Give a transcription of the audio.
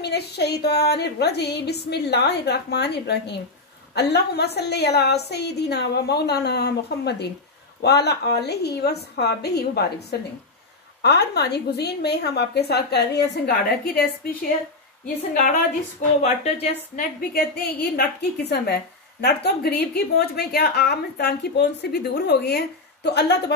मिनश्शैतानिर्रजीम। बिस्मिल्लाहिर्रहमानिर्रहीम। अल्लाहुम्मा सल्ली अला सय्यिदिना व मौलाना मुहम्मदिन व अला आलिहि व अस्हाबिही व बारिक वसल्लम। आज मानी कुज़ीन में हम आपके साथ कर रहे हैं सिंगाड़ा की रेसिपी शेयर। ये सिंगाड़ा जिसको वाटर चेस्टनट भी कहते हैं, ये नट की किस्म है। नट तो अब गरीब की पहुंच में क्या, आम इंसान की पहुंच से भी दूर हो गए हैं। तो अल्लाह।